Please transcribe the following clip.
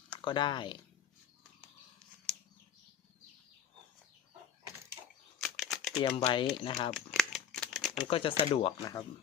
ก็ได้ เตรียมไว้นะครับ มันก็จะสะดวกนะครับ